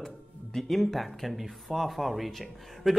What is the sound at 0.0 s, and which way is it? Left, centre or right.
Music, centre.